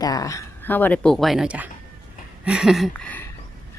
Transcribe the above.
ดาเฮาบ่ได้ปลูกไว้เนาะจ้ะ